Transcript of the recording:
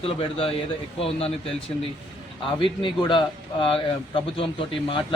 బెడద ఏదో ఎక్కువ ఉందని తెలిసింది. వీటిని కూడా ప్రభుత్వంతో మాట్లాడి.